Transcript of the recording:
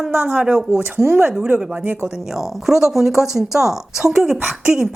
판단하려고 정말 노력을 많이 했거든요. 그러다 보니까 진짜 성격이 바뀌긴.